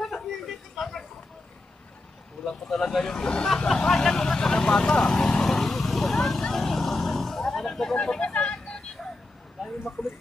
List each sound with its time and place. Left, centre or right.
0.0 s a sound: centre
2.4 s speech: centre
3.6 s vehicle: centre
8.2 s vehicle: left
10.0 s speech: left